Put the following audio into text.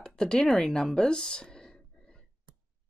The denary numbers.